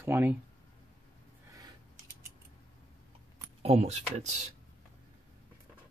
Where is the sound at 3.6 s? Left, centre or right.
Right.